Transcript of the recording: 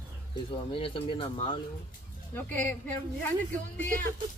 Y su familia son bien amables, ¿no? Lo que, pero fíjate que un día.